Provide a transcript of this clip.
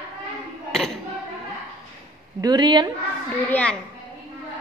Durian. Durian.